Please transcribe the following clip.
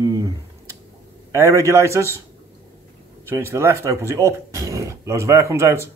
Air regulators. Turn it to the left, opens it up, loads of air comes out.